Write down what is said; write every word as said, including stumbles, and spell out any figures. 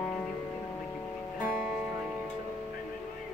Because the only thing that'll make you believe that is trying it yourself.